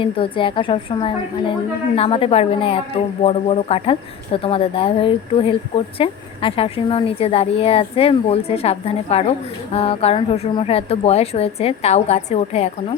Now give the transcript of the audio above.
কিন্তু হচ্ছে একা সবসময় মানে নামাতে পারবে না এত বড় বড় কাঁঠাল। তো তোমাদের দাদাভাই একটু হেল্প করছে, আর শাশুড়িমাও নিচে দাঁড়িয়ে আছে, বলছে সাবধানে পারো, কারণ শ্বশুরমশাই এত বয়স হয়েছে তাও গাছে ওঠে এখনও।